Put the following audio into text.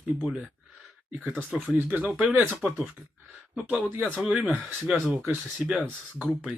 Не более. И катастрофа неизбежна. Появляется Платошкин. Ну, вот я в свое время связывал, конечно, себя с группой.